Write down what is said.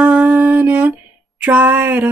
And try to.